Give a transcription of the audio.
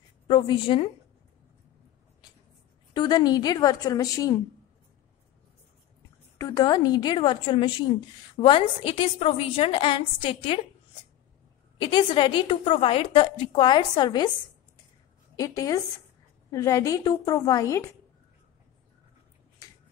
Provision to the needed virtual machine. To the needed virtual machine. Once it is provisioned and stated, it is ready to provide the required service. It is ready to provide